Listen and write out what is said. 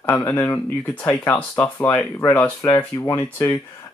And then you could take out stuff like Red Eyes Flare if you wanted to.